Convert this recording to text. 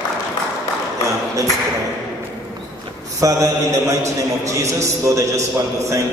Yeah, let's pray. Father, in the mighty name of Jesus, Lord, I just want to thank